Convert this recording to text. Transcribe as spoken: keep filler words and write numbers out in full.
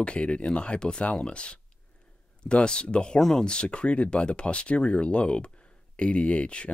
Located in the hypothalamus. Thus, the hormones secreted by the posterior lobe, A D H.